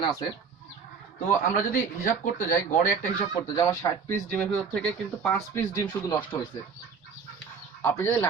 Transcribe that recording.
আছে। তো আমরা যদি হিসাব করতে যাই, গড়ে একটা হিসাব করতে যাই, আমার 60 পিস ডিমের ভিতর থেকে কিন্তু 5 পিস ডিম শুধু নষ্ট হয়েছে। আপনি যদি